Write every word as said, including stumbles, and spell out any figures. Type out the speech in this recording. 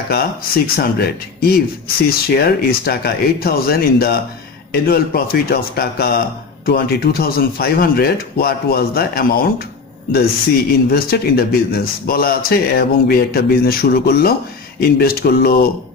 Taka six hundred. If C share is taka eight thousand in the annual profit of taka twenty-two thousand five hundred, what was the amount the C invested in the business? বলা আছে এ এবং B একটা business শুরু করলো, invest করলো।